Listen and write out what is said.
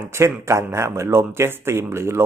เช่นกันนะฮะเหมือนลม jet stream หรือล